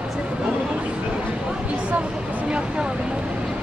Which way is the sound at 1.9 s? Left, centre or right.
Right.